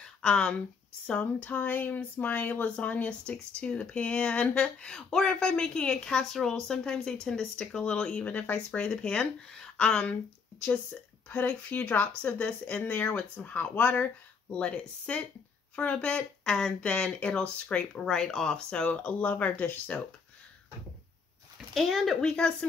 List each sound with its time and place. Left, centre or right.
0.0 s speech: centre
11.2 s a woman's voice: left
17.9 s speech: centre; by 20.1 s left
21.7 s speech: centre
22.3 s speech: centre